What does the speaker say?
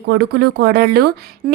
కొడుకులు కోడళ్ళు.